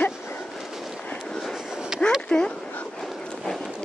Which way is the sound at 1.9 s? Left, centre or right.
Centre.